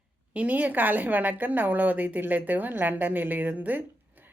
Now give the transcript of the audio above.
இனிய காலை வணக்கம். நகுலவதி தில்லைத்தேவன், லண்டனிலிருந்து.